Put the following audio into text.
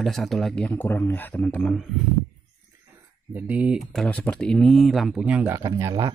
Ada satu lagi yang kurang ya teman-teman. Jadi kalau seperti ini lampunya nggak akan nyala.